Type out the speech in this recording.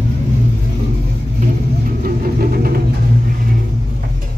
(no speech)